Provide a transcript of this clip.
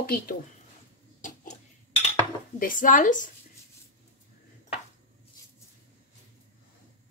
Poquito de sal.